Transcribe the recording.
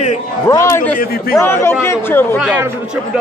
Bron gonna get triple double.